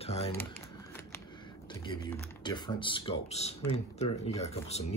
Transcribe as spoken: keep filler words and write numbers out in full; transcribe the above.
Time to give you different sculpts. I mean, there you got a couple some.